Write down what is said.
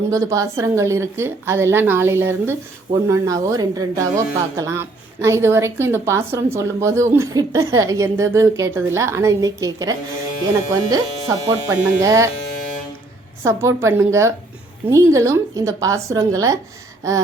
9 பாசுரங்கள் இருக்குது. அதெல்லாம் நாளையிலேருந்து ஒன்று ஒன்றாவோ ரெண்டு ரெண்டாவோ பார்க்கலாம். நான் இது வரைக்கும் இந்த பாசுரம் சொல்லும்போது உங்ககிட்ட எந்த இதுவும் கேட்டதில்லை. ஆனால் இன்றைக்கி கேட்குறேன். எனக்கு வந்து சப்போர்ட் பண்ணுங்கள், சப்போர்ட் பண்ணுங்கள். நீங்களும் இந்த பாசுரங்களை.